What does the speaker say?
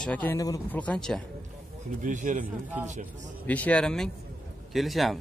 Aka, endi buni puli qancha? Buni 5,5 ming kelishamiz. 5,5 ming kelishamiz.